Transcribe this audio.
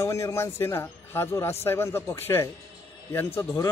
नवनिर्माण सेना हा जो राजसाहेबांचा पक्ष आहे, यांचं धोरण.